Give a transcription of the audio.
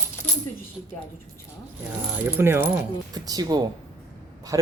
포인트 주실 때 아주 좋죠. 야, 예쁘네요. 붙이고.